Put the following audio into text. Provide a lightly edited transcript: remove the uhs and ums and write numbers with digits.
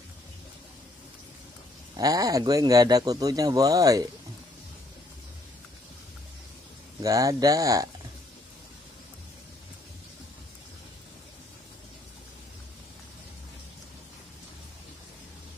Ah, gue nggak ada kutunya, boy. Nggak ada.